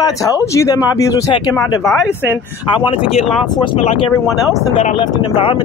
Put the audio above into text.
I told you that my abuser's hacking my device and I wanted to get law enforcement like everyone else, and that I left an environment.